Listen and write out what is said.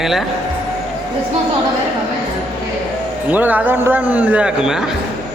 உங்களுக்கு அது ஒன்று தான் இதாக்குமே.